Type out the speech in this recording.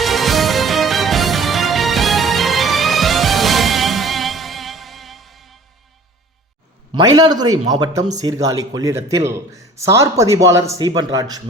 மயிலாடுதுறை மாவட்டம் சீர்காழி கொள்ளிடத்தில் சார்பதிவாளர் ஸ்டீபன்ராஜ்.